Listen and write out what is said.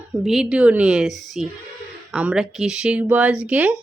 Video নিয়ে এসেছি। আমরা কি শিখবো আজকে?